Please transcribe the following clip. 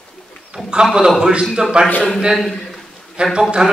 북한보다 훨씬 더 발전된 핵폭탄을.